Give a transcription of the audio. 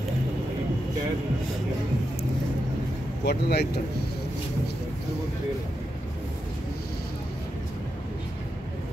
Quarter right turn.